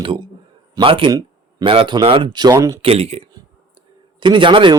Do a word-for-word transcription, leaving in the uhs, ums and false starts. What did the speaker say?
মার্কিন ম্যারাথনার জন কেলিকে। তিনি জানালেন।